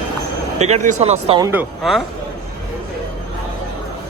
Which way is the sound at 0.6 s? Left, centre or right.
Right.